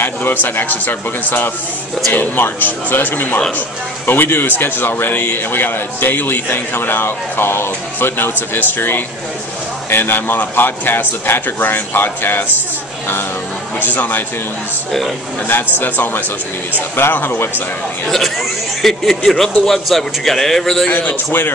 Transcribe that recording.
Add to the website and actually start booking stuff in March. So that's gonna be March. But we do sketches already, and we got a daily thing coming out called Footnotes of History. And I'm on a podcast, the Patrick Ryan Podcast, which is on iTunes. Yeah. And that's all my social media stuff. But I don't have a website or anything yet. You don't have the website, but you got everything else. I have a Twitter.